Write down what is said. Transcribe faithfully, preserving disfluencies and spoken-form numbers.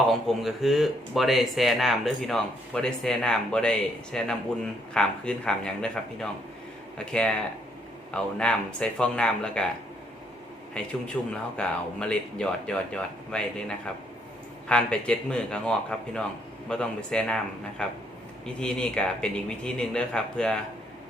ของผมก็คือบ่ได้แช่น้ำเด้อพี่น้องบ่ได้แช่น้ำบ่ได้แช่น้ำอุ่นข้ามคืนข้ามหยังเด้อครับพี่น้อง ก็แค่ เอาน้ำใส่ฟองน้ำแล้วก็ ให้ชุ่มๆแล้วก็เอาเมล็ดหยอดหยอดหยอดไว้เลยนะครับ ผ่านไปเจ็ดมื้อก็งอกครับพี่น้องบ่ต้องไปแช่น้ำนะครับ วิธีนี้ก็เป็นอีกวิธีหนึ่งเด้อครับ เพื่อ